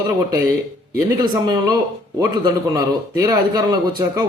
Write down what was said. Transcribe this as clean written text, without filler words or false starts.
కొట్టాయి. ఎన్నికల సమయంలో ఓట్లు దండుకున్నారు. తీరా అధికారంలోకి వచ్చాక.